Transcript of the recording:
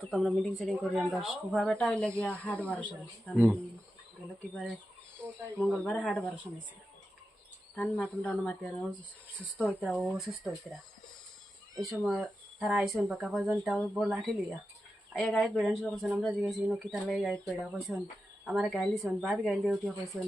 তো আমরা meeting sitting করি। আমরা ফুফা বেটা হইলে গিয়া হার্ট অপারেশন গেল কিবারে মঙ্গলবারে হার্ট অপারেশন হয়েছে। তান মা তোমরা অনুমাতি আর সুস্থ হইতরা ও অসুস্থ হইতরা। এই সময় তারা আইসন পাকা কয়জন তাও বড় লাঠি লইয়া আইয়া গাড়িত বেড়ান শুরু করছেন। আমরা জিজ্ঞাসি কি তার লাগে গাড়িত বেড়া কইছেন, আমার গাইল দিছেন, বাদ গাইল দিয়ে উঠিয়া কইছেন।